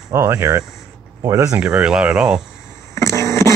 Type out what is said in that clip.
Oh, I hear it. Boy, it doesn't get very loud at all.